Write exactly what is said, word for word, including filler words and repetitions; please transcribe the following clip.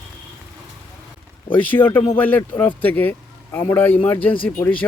ঐশী অটোমোবাইলের তরফ থেকে আমরা ইমার্জেন্সি পরিষেবা।